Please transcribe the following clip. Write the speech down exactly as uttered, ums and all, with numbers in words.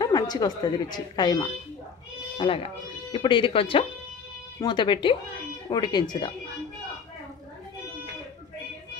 మంచిగా వస్తుంది రుచి కైమా. అలాగా ఇప్పుడు ఇది కొంచెం మూత పెట్టి ఉడికించుదాం.